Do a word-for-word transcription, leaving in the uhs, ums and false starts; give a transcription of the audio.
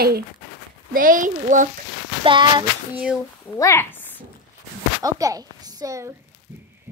They look fabulous. Okay, so.